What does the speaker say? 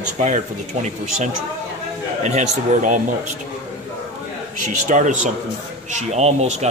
Inspired for the 21st century, and hence the word almost. She started something, she almost got.